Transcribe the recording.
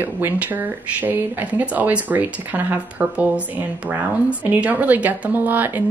winter shade. I think it's always great to kind of have purples and browns, and you don't really get them a lot in